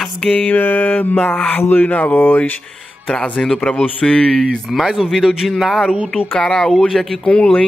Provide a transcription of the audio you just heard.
Gamer Marley na voz, trazendo pra vocês mais um vídeo de Naruto, cara, hoje aqui com o.